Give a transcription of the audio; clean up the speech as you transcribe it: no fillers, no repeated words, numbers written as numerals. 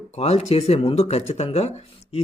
call చేసే ముందు ఖచ్చితంగా ఈ